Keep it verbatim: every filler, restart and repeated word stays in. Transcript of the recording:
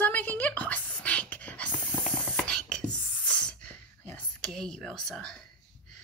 Making it? Oh, a snake! A snake! I'm gonna scare you, Elsa.